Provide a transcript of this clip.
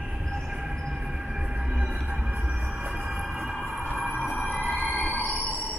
(no speech)